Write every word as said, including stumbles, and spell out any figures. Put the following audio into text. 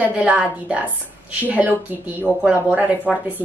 De la Adidas și Hello Kitty, o colaborare foarte